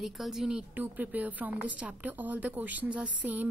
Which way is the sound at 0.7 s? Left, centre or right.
Right.